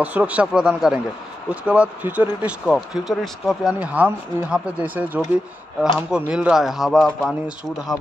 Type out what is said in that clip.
सुरक्षा प्रदान करेंगे। उसके बाद future it scope यानी हम यहाँ पे जैसे जो भी हमको मिल रहा है हवा पानी, शुद्ध हवा।